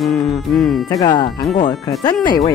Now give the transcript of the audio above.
这个糖果可真美味。